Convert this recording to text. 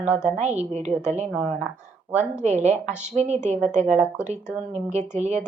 ಅನ್ನೋದನ್ನು ಈ ವಿಡಿಯೋದಲ್ಲಿ ನೋಡೋಣ. ಒಂದು ವೇಳೆ ಅಶ್ವಿನಿ ದೇವತೆಗಳ ಕುರಿತು ನಿಮಗೆ ತಿಳಿಯದೇ.